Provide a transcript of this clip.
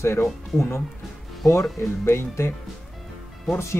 0,1 por el 20%